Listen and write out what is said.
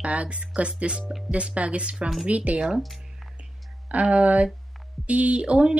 bags because this bag is from retail. The only